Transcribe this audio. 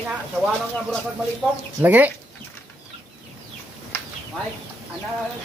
Sa wanong nga mura kag malipong. Lagi. Mike, ana.